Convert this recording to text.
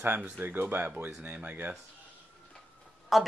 Sometimes they go by a boy's name, I guess. A